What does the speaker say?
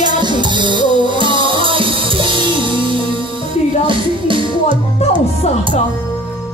著爱死。你若是不愿斗相共。